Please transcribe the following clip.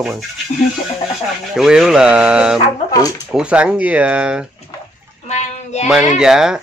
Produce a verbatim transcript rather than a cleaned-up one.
Chủ yếu là củ, củ sắn với uh, măng giá. Măng giá.